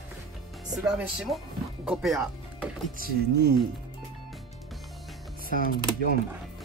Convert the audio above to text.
スラベシも5ペア。1、2、3、4。